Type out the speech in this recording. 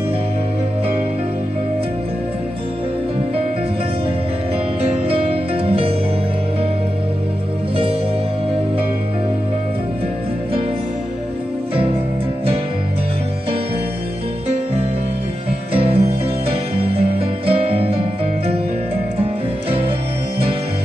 (no speech)